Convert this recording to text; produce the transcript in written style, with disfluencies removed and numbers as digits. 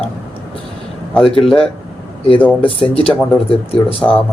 அதுக்குள்ள ஏதோ ஒன்று செஞ்சிட்டோம்ன்ற ஒரு திருப்தியோட சாம.